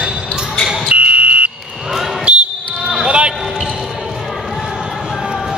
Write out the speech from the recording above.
交代。